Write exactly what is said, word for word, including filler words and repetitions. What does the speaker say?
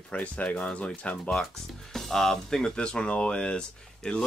Price tag on it is only ten bucks. Um, thing with this one though is it looks